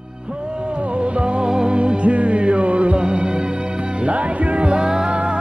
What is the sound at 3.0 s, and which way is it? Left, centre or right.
Music, right.